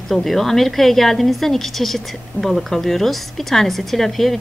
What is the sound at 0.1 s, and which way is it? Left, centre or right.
A woman's voice, centre.